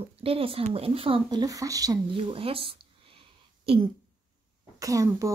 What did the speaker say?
This is Hà Nguyễn from I Love Fashion US in Cambodia.